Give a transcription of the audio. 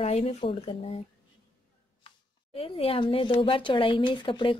चौड़ाई में फोल्ड करना है। फिर ये हमने दो बार चौड़ाई में इस कपड़े।